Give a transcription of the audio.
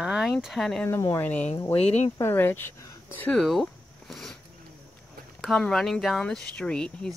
9:10 in the morning, waiting for Rich to come running down the street. He's